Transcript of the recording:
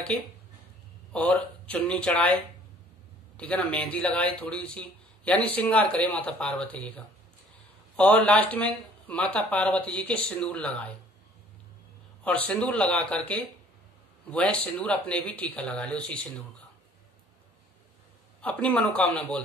के और चुन्नी चढ़ाए, ठीक है ना, मेहंदी लगाए थोड़ी सी, यानी श्रृंगार करे माता पार्वती जी का। और लास्ट में माता पार्वती जी के सिंदूर लगाए और सिंदूर लगा करके वह सिंदूर अपने भी टीका लगा ले उसी सिंदूर का, अपनी मनोकामना बोल।